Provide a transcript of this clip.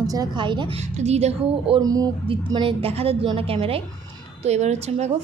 ছাড়া খাই না। তো দিদি দেখো ওর মুখ মানে দেখাতে দিল না ক্যামেরায়। তো এবার হচ্ছে আমরা খাবো।